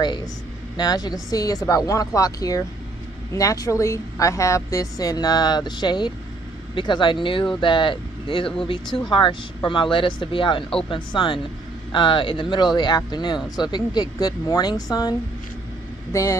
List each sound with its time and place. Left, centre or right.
0.0 s speech: centre